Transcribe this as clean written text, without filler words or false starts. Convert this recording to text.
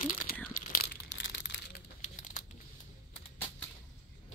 Them.